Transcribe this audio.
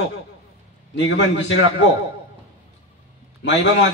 Unigimin gisik ra·bo. Maiba.